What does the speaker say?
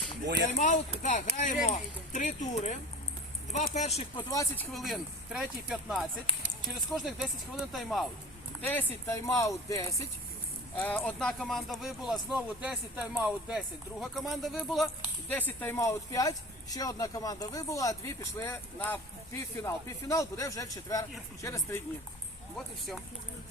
Тайм-аут, так, граємо три тури. Два перших по 20 хвилин, третій 15. Через кожних 10 хвилин тайм-аут. 10 тайм-аут 10. Одна команда вибула, знову 10 тайм-аут 10, друга команда вибула, 10 тайм-аут 5, ще одна команда вибула, а дві пішли на півфінал. Півфінал буде вже в четвер, через 3 дні. От і все.